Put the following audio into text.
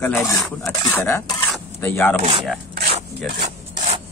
है बिल्कुल अच्छी तरह तैयार हो गया है। ये देखिए।